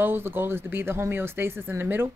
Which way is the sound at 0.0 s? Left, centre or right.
Right.